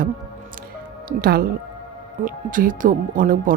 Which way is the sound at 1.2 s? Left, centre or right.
Right.